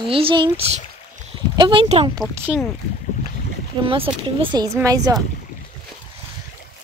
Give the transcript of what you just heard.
E, gente, eu vou entrar um pouquinho pra mostrar pra vocês, mas ó.